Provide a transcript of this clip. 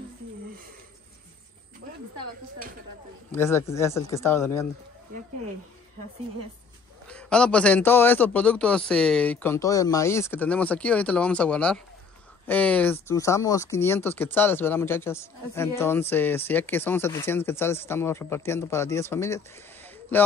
Así es. Bueno, estaba acostado hace rato. Es el que estaba durmiendo. Ya que así es. Bueno, pues en todos estos productos, con todo el maíz que tenemos aquí, ahorita lo vamos a guardar. Usamos 500 quetzales, ¿verdad, muchachas? Así es. Entonces, ya que son 700 quetzales que estamos repartiendo para 10 familias. Le